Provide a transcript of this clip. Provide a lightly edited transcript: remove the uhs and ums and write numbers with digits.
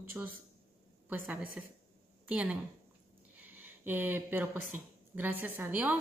Muchos pues a veces tienen. Pero pues sí, gracias a Dios.